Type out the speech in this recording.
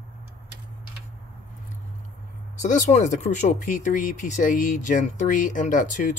So this one is the Crucial P3 PCIe Gen 3 M.2